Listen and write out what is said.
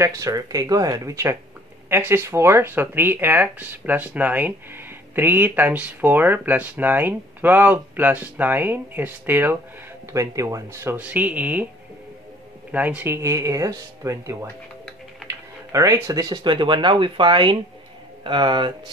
Check, sir. Okay, go ahead. We check. X is 4, so 3x plus 9. 3 times 4 plus 9. 12 plus 9 is still 21. So CE, line CE is 21. Alright, so this is 21. Now we find